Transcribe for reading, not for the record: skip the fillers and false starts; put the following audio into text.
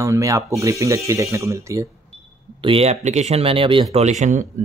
उनमें आपको ग्रिपिंग अच्छी देखने को मिलती है। तो ये एप्लीकेशन मैंने अभी इंस्टॉलेशन